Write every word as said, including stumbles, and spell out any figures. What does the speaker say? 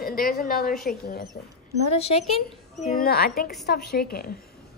There's another shaking, I think. Another shaking? Yeah. No, I think it stopped shaking.